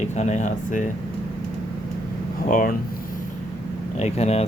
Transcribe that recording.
এখানে আছে হর্ন, এখানে।